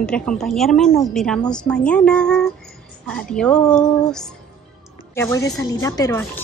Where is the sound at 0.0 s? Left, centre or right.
Centre.